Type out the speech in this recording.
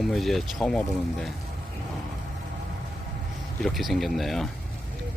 이제 처음 와보는데 이렇게 생겼네요.